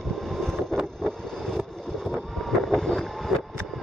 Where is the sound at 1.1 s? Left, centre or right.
Centre.